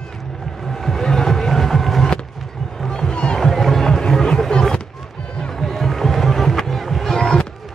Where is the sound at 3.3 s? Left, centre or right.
Centre.